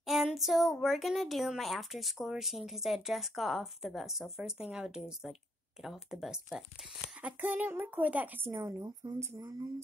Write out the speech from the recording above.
And so we're gonna do my after school routine because I just got off the bus. So first thing I would do is like get off the bus, but I couldn't record that because, you know, no phones allowed on the